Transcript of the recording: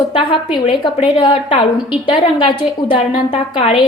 स्वतः पिवळे कपडे टाळून इतर रंगाचे, उदाहरणार्थ काळे.